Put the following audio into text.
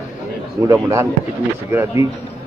Mudah-mudahan COVID ini segera di.